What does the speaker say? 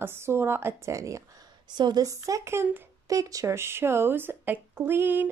الصورة الثانية. So the second picture shows a clean.